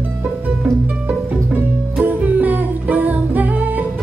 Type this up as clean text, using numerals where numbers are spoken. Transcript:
Well met, well met.